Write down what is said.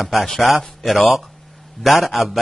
کمپ اشرف، عراق، در اول.